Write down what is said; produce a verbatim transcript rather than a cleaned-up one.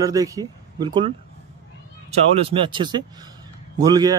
देखिए, बिल्कुल चावल इसमें अच्छे से घुल गया।